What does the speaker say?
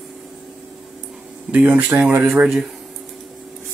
Do you understand what I just read you?